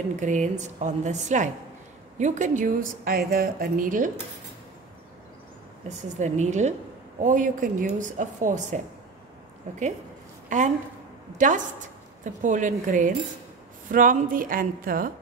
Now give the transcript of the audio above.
Grains on the slide. You can use either a needle, this is the needle, or you can use a forcep, okay, and dust the pollen grains from the anther.